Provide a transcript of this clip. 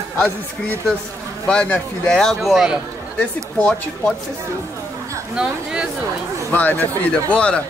As inscritas. Vai, minha filha, é agora. Esse pote pode ser seu. Em nome de Jesus. Vai, minha filha, bora.